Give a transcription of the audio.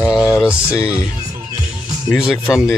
Let's see. Music from the